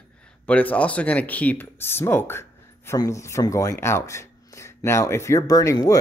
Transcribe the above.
but it's also going to keep smoke from going out. Now, if you're burning wood,